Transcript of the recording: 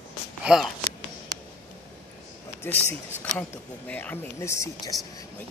Huh. But this seat is comfortable, man. I mean, this seat just, when